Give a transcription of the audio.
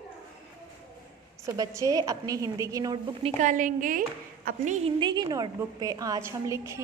सो बच्चे अपनी हिंदी की नोटबुक निकालेंगे। अपनी हिंदी की नोटबुक पे आज हम लिखें।